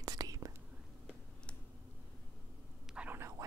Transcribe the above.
It's deep. I don't know what.